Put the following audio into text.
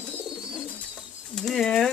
जे।